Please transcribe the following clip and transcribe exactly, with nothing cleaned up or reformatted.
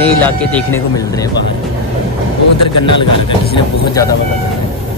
इलाके देखने को मिल रहे हैं बाहर। वो उधर गन्ना लगा रखा है किसी ने, बहुत ज़्यादा वाला गन्ना।